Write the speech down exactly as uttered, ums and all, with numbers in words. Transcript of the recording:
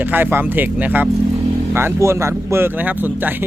จากค่ายฟาร์มเทคนะครับ ผานพวนผานบุกเบิกนะครับ สนใจ